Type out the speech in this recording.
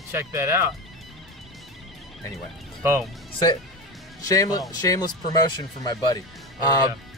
Check that out. Anyway. Boom. Shameless promotion for my buddy.